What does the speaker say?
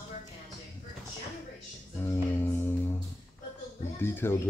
Detailed.